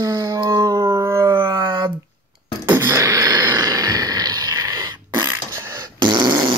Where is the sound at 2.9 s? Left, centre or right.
Right.